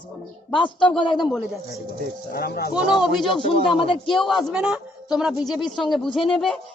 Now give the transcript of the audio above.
বাস্তব কথা একদম বলে যাচ্ছি, কোনো অভিযোগ শুনতে আমাদের কেউ আসবে না। তোমরা বিজেপির সঙ্গে বুঝে নেবে।